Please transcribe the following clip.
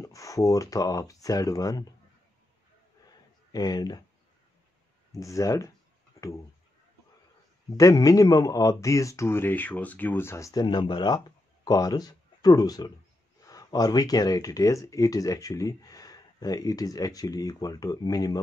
Fourth of Z1 and Z2. The minimum of these two ratios gives us the number of cars produced, or we can write it as it is actually equal to minimum.